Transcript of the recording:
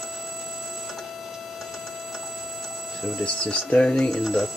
So this is turning in the